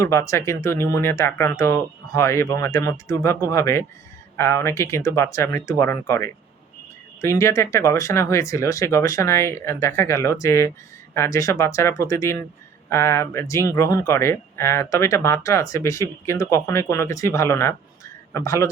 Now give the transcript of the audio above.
বাচ্চা কিন্তু নিউমোনিয়াতে আক্রান্ত হয় এবং এদের মধ্যে দুর্ভাগ্যভাবে অনেকে কিন্তু বাচ্চা মৃত্যুবরণ করে। তো ইন্ডিয়াতে একটা গবেষণা হয়েছিল, সেই গবেষণায় দেখা গেল যে যেসব বাচ্চারা প্রতিদিন জিঙ্ক গ্রহণ করে, তবে এটা মাত্রা আছে, বেশি কিন্তু কখনোই কোনো কিছুই ভালো না, ভালো।